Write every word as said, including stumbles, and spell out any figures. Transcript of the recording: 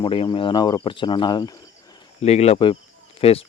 முடியும். எதனா ஒரு பிரச்சனைனா லீகலாக போய் ஃபேஸ்.